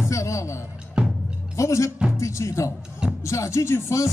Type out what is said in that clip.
Acerola. Vamos repetir então. Jardim de Infância.